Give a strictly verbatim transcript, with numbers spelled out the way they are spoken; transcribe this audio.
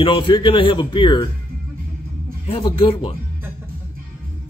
You know, if you're gonna have a beer, have a good one.